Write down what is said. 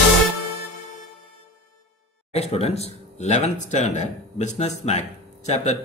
Hi students, 11th standard Business Math Chapter.